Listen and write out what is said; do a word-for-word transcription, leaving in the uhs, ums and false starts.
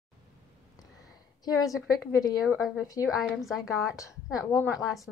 Here is a quick video of a few items I got at Walmart last night.